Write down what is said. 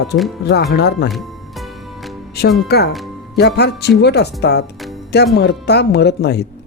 वाचून राहणार नाही. शंका या फार चिवट असतात, त्या मरता मरत नाहीत.